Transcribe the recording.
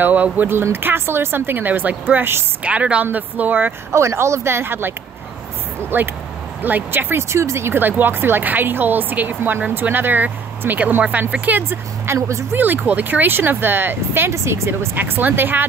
A woodland castle or something, and there was like brush scattered on the floor. Oh, and all of them had like Jefferies tubes that you could like walk through, like hidey holes to get you from one room to another to make it a little more fun for kids. And what was really cool, the curation of the fantasy exhibit was excellent. They had